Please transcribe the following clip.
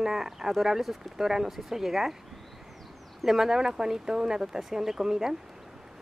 Una adorable suscriptora nos hizo llegar. Le mandaron a Juanito una dotación de comida.